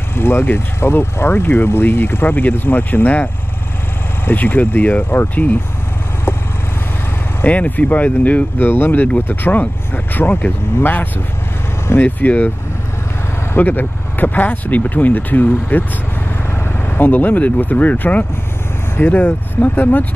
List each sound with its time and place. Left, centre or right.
0.1 s speech: left
4.3 s speech: left
7.4 s speech: left
13.6 s speech: left
16.9 s speech: left